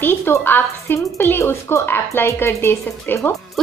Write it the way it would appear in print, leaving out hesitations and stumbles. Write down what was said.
तो आप सिंपली उसको अप्लाई कर दे सकते हो।